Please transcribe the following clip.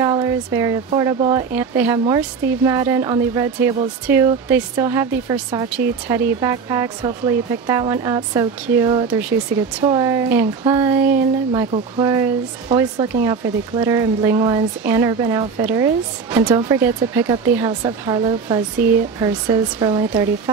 Very affordable. And they have more Steve Madden on the red tables too. They still have the Versace teddy backpacks. Hopefully you pick that one up. So cute. There's Juicy Couture and Klein, Michael Kors. Always looking out for the glitter and bling ones and Urban Outfitters. And don't forget to pick up the House of Harlow fuzzy purses for only $35.